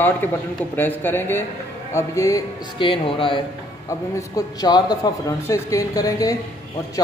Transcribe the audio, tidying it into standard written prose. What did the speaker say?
Start के button को press करेंगे। अब ये स्कैन हो रहा है। अब हम इसको 4 दफ़ा फ्रंट से स्कैन करेंगे और।